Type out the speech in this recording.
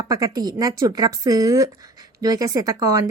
ปกติณจุดรับซื้อ โดยเกษตรกร